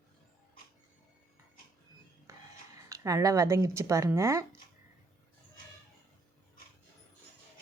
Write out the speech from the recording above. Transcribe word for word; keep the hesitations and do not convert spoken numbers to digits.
நல்லா வதங்கிடுச்சு பாருங்கள்.